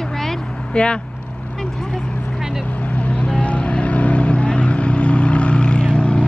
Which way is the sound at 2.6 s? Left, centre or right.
Left.